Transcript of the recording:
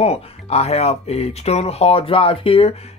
I have an external hard drive here.